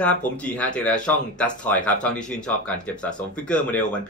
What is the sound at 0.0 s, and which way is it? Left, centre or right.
Speech, centre.